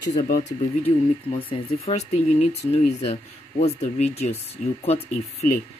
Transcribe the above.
About it, but video will make more sense. The first thing you need to know is what's the radius. You cut a flare.